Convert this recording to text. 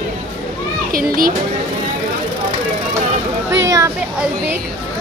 किल्ली, फिर यहाँ पे अलबेक।